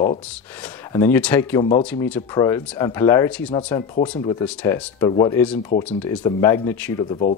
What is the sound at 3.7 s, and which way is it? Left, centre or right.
Speech, centre.